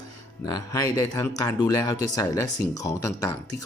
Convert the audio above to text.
นะให้ได้ทั้งการดูแลเอาใจใส่และสิ่งของต่างๆ ที่